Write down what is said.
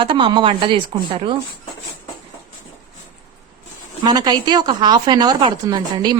మా అమ్మ వంట చేసుకుంటారు. మనకైతే ఒక half an hour పడుతుందంటండి.